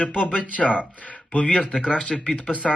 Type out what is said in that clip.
Побиття. Повірте, краще підписати.